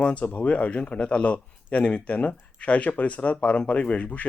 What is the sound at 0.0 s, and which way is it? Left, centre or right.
A man's voice, left.